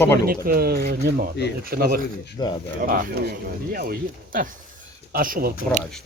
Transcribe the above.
Вторник не надо. Лучше на выходные. Да. А, я уеду. Да. А что вы Врач.